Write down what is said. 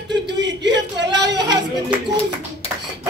To do it. You have to allow your husband to go through.